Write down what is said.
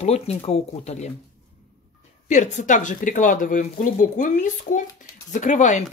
Плотненько укутали. Перцы также перекладываем в глубокую миску. Закрываем.